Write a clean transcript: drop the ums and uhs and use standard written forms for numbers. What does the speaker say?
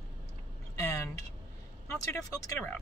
And not too difficult to get around.